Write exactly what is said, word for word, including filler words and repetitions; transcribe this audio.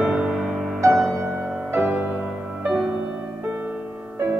(no speech)